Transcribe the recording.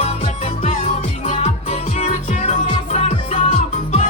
Тебе обійняти і від щирого серця.